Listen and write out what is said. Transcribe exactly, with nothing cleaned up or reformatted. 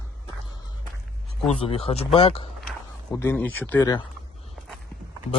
В кузові хетчбек один і чотири.